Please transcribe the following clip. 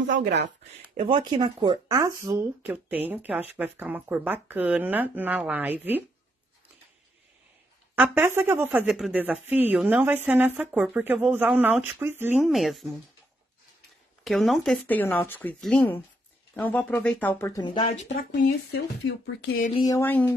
Ao gráfico. Eu vou aqui na cor azul que eu tenho, que eu acho que vai ficar uma cor bacana na live. A peça que eu vou fazer pro desafio não vai ser nessa cor, porque eu vou usar o Náutico Slim mesmo. Porque eu não testei o Náutico Slim, então eu vou aproveitar a oportunidade para conhecer o fio, porque ele eu ainda